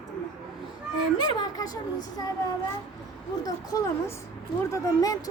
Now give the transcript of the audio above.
Merhaba arkadaşlar, bugün sizlerle beraber burada kolamız, burada da Mentos.